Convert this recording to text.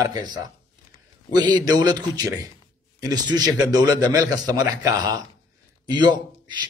Arkaysaa wixii dowlad ku jiray, institutionka dowladda meel kasta madax ka ahaa iyo.